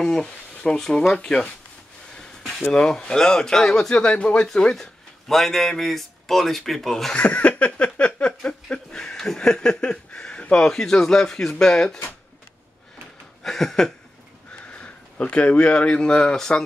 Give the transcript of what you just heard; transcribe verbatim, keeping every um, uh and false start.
From Slovakia, you know. Hello, ciao. Hey, what's your name? Wait, wait. My name is Polish people. Oh, he just left his bed. Okay, we are in uh, San